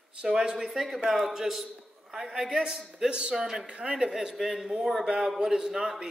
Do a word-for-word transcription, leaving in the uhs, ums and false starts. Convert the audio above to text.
So as we think about just, I, I guess this sermon kind of has been more about what is not